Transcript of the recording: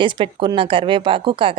చేసి పెట్టుకున్న కరివేపాకు.